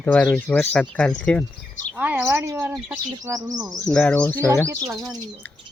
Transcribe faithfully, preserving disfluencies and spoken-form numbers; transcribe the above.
વાળું વરસાદ કાલ થયો ને. આયા વાડી વાળાને તકલીફ વાળું ન હોય. ગારો ઓછો. કિલા કેટલા ગણી લો.